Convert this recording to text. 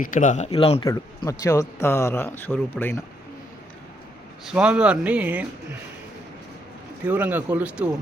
ఇక్కడ ఇలా ఉంటాడు మత్స్యావతార స్వరూపుడైన స్వామివారిని తీవ్రంగా కొలుస్తూ.